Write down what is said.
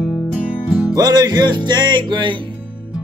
Well, it's just stay gray.